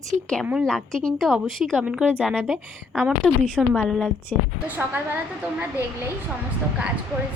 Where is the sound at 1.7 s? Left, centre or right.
Right.